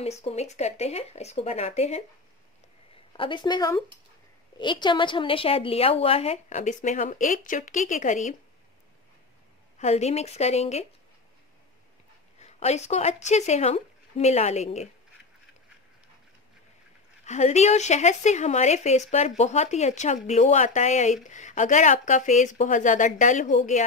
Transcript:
हम इसको मिक्स करते हैं, इसको बनाते हैं। अब इसमें हम 1 चम्मच हमने शहद लिया हुआ है। अब इसमें हम 1 चुटकी के करीब हल्दी मिक्स करेंगे और इसको अच्छे से हम मिला लेंगे। हल्दी और शहद से हमारे फेस पर बहुत ही अच्छा ग्लो आता है। अगर आपका फेस बहुत ज़्यादा डल हो गया।